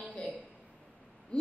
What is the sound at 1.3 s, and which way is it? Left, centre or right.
Hoot, left.